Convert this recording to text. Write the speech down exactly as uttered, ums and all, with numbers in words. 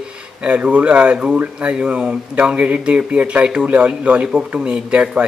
uh, rule, uh, rule uh, you know downgraded their P eight Lite to Lollipop to make that